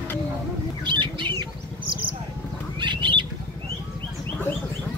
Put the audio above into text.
(no speech)